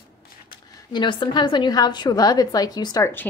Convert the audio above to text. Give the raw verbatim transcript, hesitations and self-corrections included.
You know, sometimes when you have true love, it's like you start changing.